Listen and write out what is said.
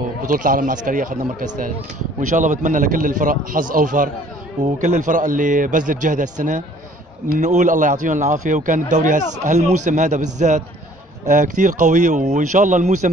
وبطولة العالم العسكرية أخذنا مركز ثالث. وان شاء الله بتمنى لكل الفرق حظ اوفر، وكل الفرق اللي بذلت جهدها السنة بنقول الله يعطيهم العافية. وكان الدوري هالموسم هذا بالذات كثير قوي، وان شاء الله الموسم.